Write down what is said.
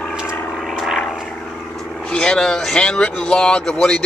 He had a handwritten log of what he